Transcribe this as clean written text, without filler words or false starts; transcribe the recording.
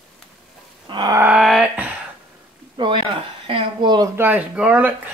Alright, throw in a handful of diced garlic.